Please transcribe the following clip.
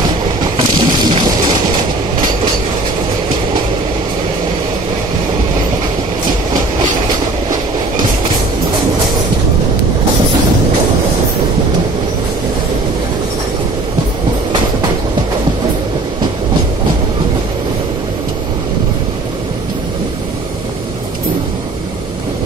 (no speech)